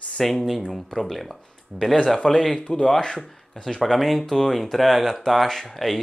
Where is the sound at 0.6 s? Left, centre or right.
Centre.